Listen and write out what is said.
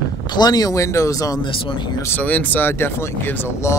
Plenty of windows on this one here, so inside definitely gives a lot.